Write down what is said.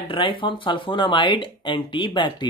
Dry form sulphonamide antibacterial.